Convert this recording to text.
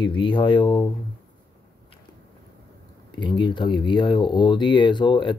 위하여, 비행기를 타기 위하여. 어디에서? At.